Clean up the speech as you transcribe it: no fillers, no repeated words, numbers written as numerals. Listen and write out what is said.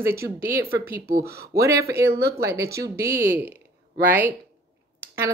That you did for people, whatever it looked like that you did, right? I